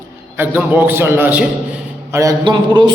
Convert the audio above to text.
একদম বক্স জানলা আছে, আর একদম পুরো।